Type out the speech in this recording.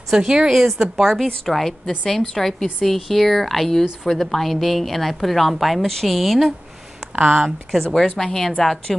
So here is the Barbie stripe, the same stripe you see here I use for the binding, and I put it on by machine because it wears my hands out too.